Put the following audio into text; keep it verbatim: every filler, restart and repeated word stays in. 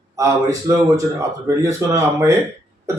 ఆ వయసులో వచ్చిన అతను పెళ్లి చేసుకున్న అమ్మాయి.